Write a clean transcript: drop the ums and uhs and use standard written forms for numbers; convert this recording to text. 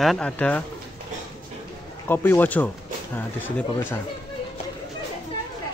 Dan ada Kopi Wojo. Nah, di sini pemirsa.